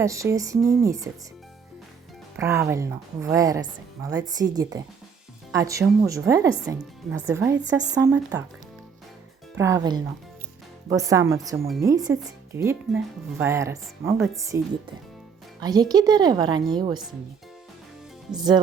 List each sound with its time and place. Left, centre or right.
0.0 s speech: centre
2.3 s speech: centre
9.6 s speech: centre
15.6 s speech: centre
18.3 s speech: centre